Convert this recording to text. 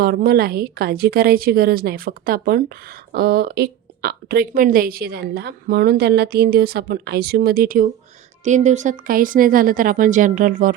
Normal आहे, काळजी करायची गरज नाही. फक्त आपण एक ट्रीटमेंट द्यायची त्यांना, म्हणून त्यांना 3 दिवस आपण ICUमध्ये ठेवू. 3 दिवसात काहीच नाही झालं तर आपण जनरल वॉर्ड.